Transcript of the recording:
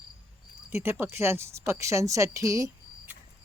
तिथे पक्ष्यांसाठी.